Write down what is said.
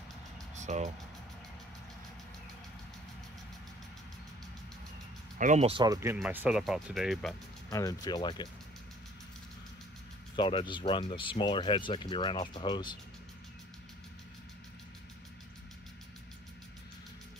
So I'd almost thought of getting my setup out today, but I didn't feel like it. Thought I'd just run the smaller heads that can be ran off the hose.